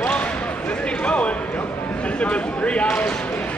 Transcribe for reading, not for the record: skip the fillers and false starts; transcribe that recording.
Let's get going. It took us 3 hours.